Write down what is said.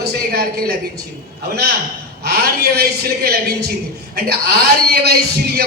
రోసయ్య గారికే లభించింది. అవునా? ఆర్య వైశ్యులకే లభించింది. అంటే ఆర్య వైశ్యుల.